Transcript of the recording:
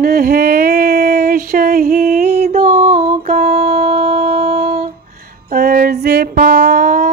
है शहीदों का अर्ज़।